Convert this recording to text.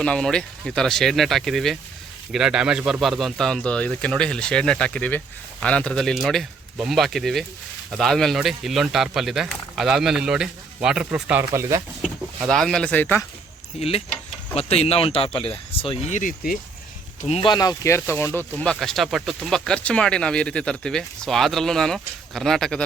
ನಾವು ನೋಡಿ ಈ ಥರ ಶೇಡ್ ನೆಟ್ ಹಾಕಿದ್ದೀವಿ. ಗಿಡ ಡ್ಯಾಮೇಜ್ ಬರಬಾರ್ದು ಅಂತ ಒಂದು ಇದಕ್ಕೆ ನೋಡಿ ಇಲ್ಲಿ ಶೇಡ್ ನೆಟ್ ಹಾಕಿದ್ದೀವಿ. ಆನಂತರದಲ್ಲಿ ಇಲ್ಲಿ ನೋಡಿ ಬೊಂಬು ಹಾಕಿದ್ದೀವಿ. ಅದಾದಮೇಲೆ ನೋಡಿ ಇಲ್ಲೊಂದು ಟಾರ್ಪಲ್ ಇದೆ. ಅದಾದಮೇಲೆ ಇಲ್ಲಿ ನೋಡಿ ವಾಟರ್ ಪ್ರೂಫ್ ಟಾರ್ಪಲ್ ಇದೆ. ಅದಾದಮೇಲೆ ಸಹಿತ ಇಲ್ಲಿ ಮತ್ತೆ ಇನ್ನೂ ಒಂದು ಟಾರ್ಪಲ್ ಇದೆ. ಸೊ ಈ ರೀತಿ ತುಂಬ ನಾವು ಕೇರ್ ತೊಗೊಂಡು, ತುಂಬ ಕಷ್ಟಪಟ್ಟು, ತುಂಬ ಖರ್ಚು ಮಾಡಿ ನಾವು ಈ ರೀತಿ ತರ್ತೀವಿ. ಸೊ ಅದರಲ್ಲೂ ನಾನು ಕರ್ನಾಟಕದಲ್ಲಿ.